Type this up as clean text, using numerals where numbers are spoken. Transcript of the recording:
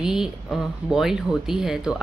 Boil होती है तो।